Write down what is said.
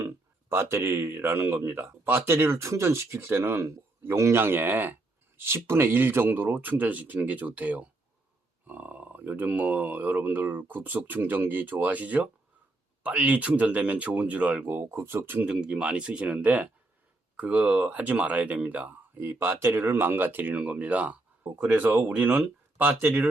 배터리라는 겁니다. 배터리를 충전시킬 때는 용량의 10분의 1 정도로 충전시키는 게 좋대요. 요즘 뭐 여러분들 급속 충전기 좋아하시죠? 빨리 충전되면 좋은 줄 알고 급속 충전기 많이 쓰시는데 그거 하지 말아야 됩니다. 이 배터리를 망가뜨리는 겁니다. 그래서 우리는 배터리를